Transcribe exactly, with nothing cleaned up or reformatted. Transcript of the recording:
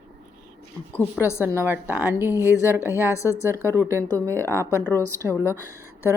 खूप प्रसन्न वाटतं. आणि हे जर हे असंच जर का रुटीन तुम्ही आपण रोज ठेवलं तर.